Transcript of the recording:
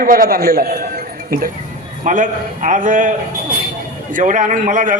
विभागात आणलेला आहे. मालक, आज जेवढा आनंद मला झाला.